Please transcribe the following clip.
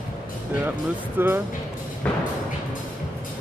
Der müsste.